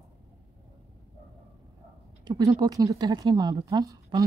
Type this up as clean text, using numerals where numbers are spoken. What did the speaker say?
Eu pus um pouquinho do terra queimada, tá? Pra não